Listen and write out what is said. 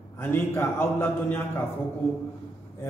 Ani ka aw ladɔnniya k'a fɔ ko.